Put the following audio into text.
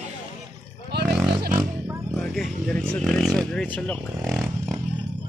Always daw siya ng Okay, diretso, diretso, diretso look.